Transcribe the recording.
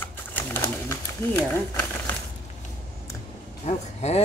And then in here, okay.